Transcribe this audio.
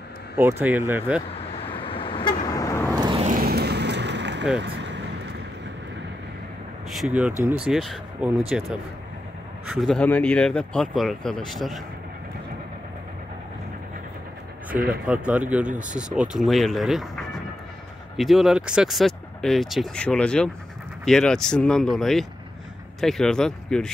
Orta yerlerde. Evet. Şu gördüğünüz yer 10. etap. Şurada hemen ileride park var arkadaşlar. Şöyle parkları görüyorsunuz, oturma yerleri. Videoları kısa kısa çekmiş olacağım. Yer açısından dolayı tekrardan görüşürüz.